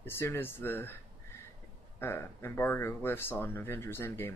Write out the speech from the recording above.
As soon as the embargo lifts on Avengers Endgame,